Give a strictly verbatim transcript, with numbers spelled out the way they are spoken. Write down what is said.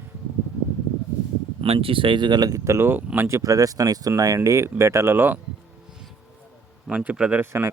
మంచి సైజు గల గిత్తలు మంచి ప్రదర్శన ఇస్తున్నాయండి. బేటాలలో మంచి ప్రదర్శన.